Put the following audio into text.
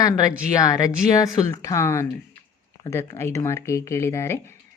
ರಜಿಯಾ ಸುಲ್ತಾನ್, ಅದಕ್ಕೆ 5 ಮಾರ್ಕಿಗೆ ಕೇಳಿದ್ದಾರೆ.